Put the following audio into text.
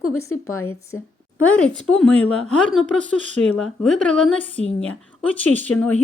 Висипається. Перець помила, гарно просушила, вибрала насіння, очищену.